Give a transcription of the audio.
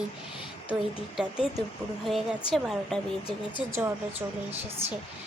তো এই দিকটাতে দুপুর হয়ে গেছে, 12টা বেজে গেছে, জলও চলে এসেছে।